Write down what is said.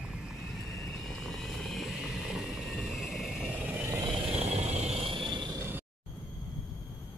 (no speech)